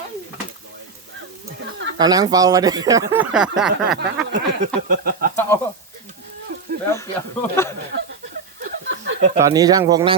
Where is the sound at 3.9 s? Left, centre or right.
Right.